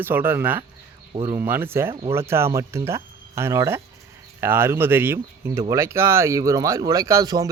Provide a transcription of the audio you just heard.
சொல்கிறதுன்னா, ஒரு மனுஷன் உழைச்சா மட்டும்தான் அதனோட அருமை தெரியும். இந்த இவரை மாதிரி உழைக்காத சோம்பேறி.